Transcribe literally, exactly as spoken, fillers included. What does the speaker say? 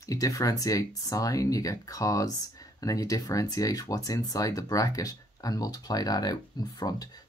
You differentiate sine, you get cos, and then you differentiate what's inside the bracket and multiply that out in front.